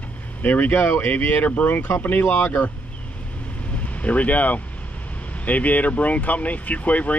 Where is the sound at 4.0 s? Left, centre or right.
Left.